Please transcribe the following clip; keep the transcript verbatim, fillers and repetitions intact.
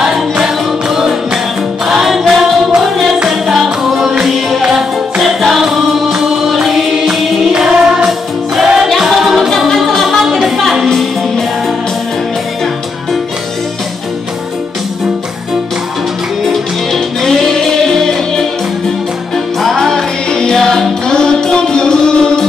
Panjang umurnya, panjang umurnya serta mulia, serta mulia. Yang mau mengucapkan selamat ke depan. Hari ini hari yang kutunggu.